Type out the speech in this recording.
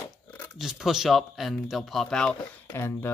Just push up and they'll pop out, and